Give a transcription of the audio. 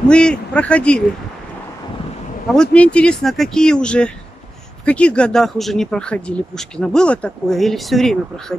Мы проходили. А вот мне интересно, какие уже, в каких годах уже не проходили Пушкина? Было такое или все время проходили?